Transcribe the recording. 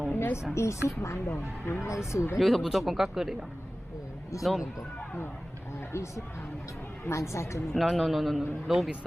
너무 비싸. 20만 동. 원래 수백. 여기서 무조건 깎으래요. 네, 20만 동. 아, 28만 원. 14,000원. No, no, no, no, no. 너무 비싸.